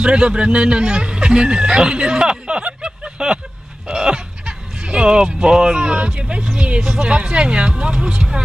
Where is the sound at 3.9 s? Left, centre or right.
Centre.